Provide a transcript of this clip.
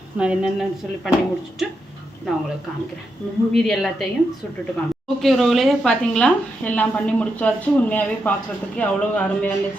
நான் என்னென்னு சொல்லி பண்ணி முடிச்சுட்டு நான் உங்களுக்கு காமிக்கிறேன். மீதி எல்லாத்தையும் சுட்டுட்டு காமிக்கிறேன். ஓகே உறவுகளே, பார்த்தீங்களா, எல்லாம் பண்ணி முடிச்சாச்சு. உண்மையாகவே பார்க்குறதுக்கு அவ்வளோ அருமையாக இருந்துச்சு.